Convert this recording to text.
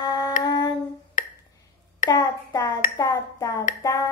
ンタタタタタ。